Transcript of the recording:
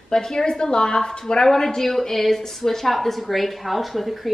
But here's the loft. What I want to do is switch out this gray couch with a cream.